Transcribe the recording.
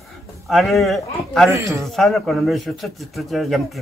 Ari tu sa ne ko me shu tsi ti tu je yam.